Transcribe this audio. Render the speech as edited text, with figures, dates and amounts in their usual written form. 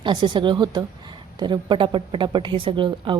असं सगळं होतं. तर पटापट पटापट हे सगळं.